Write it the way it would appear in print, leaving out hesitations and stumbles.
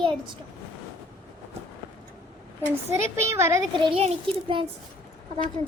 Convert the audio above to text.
அடிச்சிட்டோம் friends. திருப்பியும் வர்றதுக்கு ரெடியாக நிற்கிது ஃப்ரெண்ட்ஸ். அதான் ஃப்ரெண்ட்ஸ்.